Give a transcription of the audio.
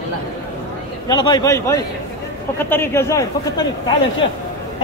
يلا bye bye bye. فك الطريق يا زاير، فك الطريق. تعال يا شيخ.